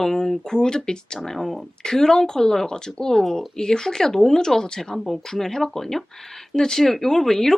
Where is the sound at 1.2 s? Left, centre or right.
Centre.